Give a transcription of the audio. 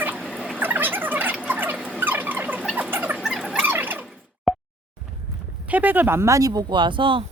태백을 만만히 보고 와서.